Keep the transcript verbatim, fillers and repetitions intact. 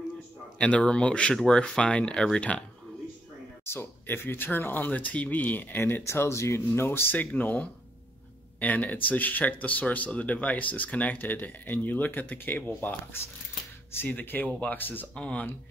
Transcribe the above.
And the remote should work fine every time. So if you turn on the T V and it tells you no signal, and it says check the source of the device is connected, and you look at the cable box, see the cable box is on,